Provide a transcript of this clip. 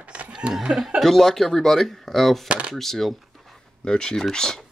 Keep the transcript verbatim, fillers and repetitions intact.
Yeah. Good luck, everybody. Oh, factory sealed. No cheaters.